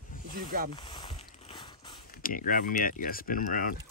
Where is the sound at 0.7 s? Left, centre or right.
Centre.